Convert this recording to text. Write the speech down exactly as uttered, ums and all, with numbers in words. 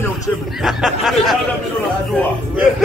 Uchebe. Yule dada mimi ndo namjua.